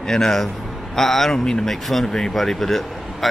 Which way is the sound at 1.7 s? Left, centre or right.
Centre.